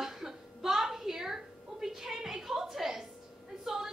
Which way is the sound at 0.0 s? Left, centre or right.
Centre.